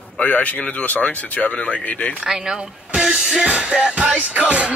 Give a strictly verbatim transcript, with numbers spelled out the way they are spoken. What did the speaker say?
Are you actually gonna do a song since you haven't in like eight days? I know. This is that ice cold.